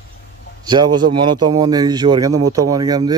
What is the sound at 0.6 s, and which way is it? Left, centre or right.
Speech, centre.